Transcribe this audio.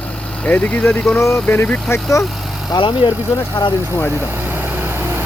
এইদিকে যদি কোনো বেনিফিট থাকতো তাহলে আমি এর পিছনে সারাদিন সময় দিতাম।